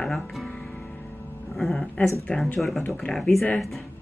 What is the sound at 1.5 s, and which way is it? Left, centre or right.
Speech, centre.